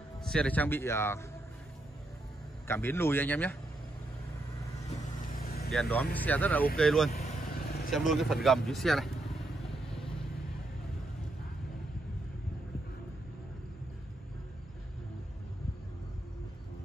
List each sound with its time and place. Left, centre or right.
0.2 s a man's voice: centre
2.7 s a man's voice: centre
5.3 s vehicle: left
5.7 s speech: centre
7.1 s vehicle: left
7.9 s speech: centre